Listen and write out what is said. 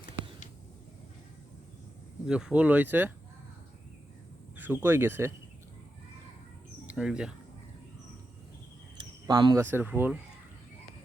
যে ফুল হয়েছে, শুকোয় গেছে। এই যে পাম গাছের ফুল।